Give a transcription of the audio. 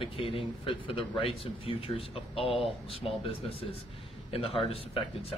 Advocating for the rights and futures of all small businesses in the hardest affected sectors.